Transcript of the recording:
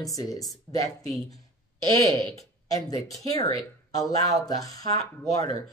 Is that the egg and the carrot allow the hot water.